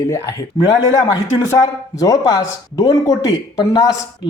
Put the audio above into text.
आहेत. मिळालेल्या माहितीनुसार जवळपास 2 कोटी 50